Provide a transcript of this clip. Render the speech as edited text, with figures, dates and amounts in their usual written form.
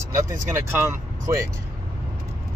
Nothing's going to come quick.